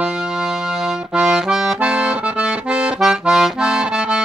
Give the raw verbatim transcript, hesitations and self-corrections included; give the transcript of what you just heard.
(no speech)